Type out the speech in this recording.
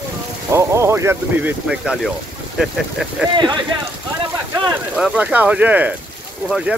Ó o Rogério do Mivete como é que tá ali, ó. Ei, Rogério, olha pra câmera. Olha pra cá, Rogério. O Rogério.